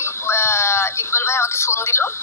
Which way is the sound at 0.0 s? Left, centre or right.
Left.